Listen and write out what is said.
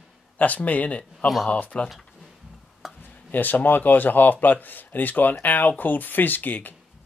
That's me, isn't it? I'm a half-blood. Yeah, so my guy's a half-blood, and he's got an owl called Fizzgig.